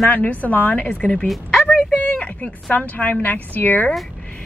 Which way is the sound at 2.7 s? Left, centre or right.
Left.